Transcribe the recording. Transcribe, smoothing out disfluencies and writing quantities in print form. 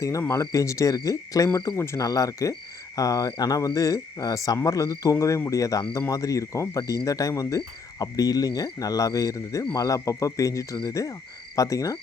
பார்த்திங்கன்னா மழை பேஞ்சிட்டே இருக்குது. கிளைமேட்டும் கொஞ்சம் நல்லாயிருக்கு. ஆனால் வந்து சம்மரில் வந்து தூங்கவே முடியாது, அந்த மாதிரி இருக்கும். பட் இந்த டைம் வந்து அப்படி இல்லைங்க, நல்லாவே இருந்தது. மழை அப்பப்போ பேஞ்சிட்டு இருந்தது. பார்த்திங்கன்னா.